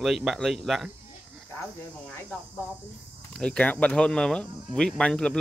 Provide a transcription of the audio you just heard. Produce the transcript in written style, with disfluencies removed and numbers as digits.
លេខបាក់លេខដាក់ កៅនិយាយមួយថ្ងៃ10 10 ហើយការបិទហូតមើលមើលវិបាញ់ផ្លឹប។